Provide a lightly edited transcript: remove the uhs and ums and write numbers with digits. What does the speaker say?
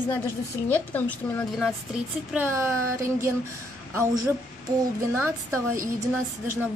Не знаю, дождусь или нет, потому что у меня на 12:30 про рентген, а уже 11:30, и в 12 должна.